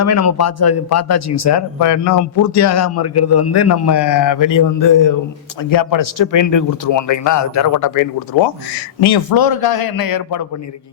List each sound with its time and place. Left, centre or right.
0.0 s a man's voice: left
9.0 s a man's voice: left